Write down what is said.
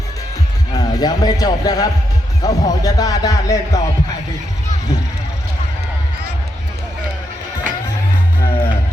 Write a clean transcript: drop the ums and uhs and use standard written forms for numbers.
ยังไม่จบนะครับ เขาบอกจะด้าด้านเล่นต่อไป เออ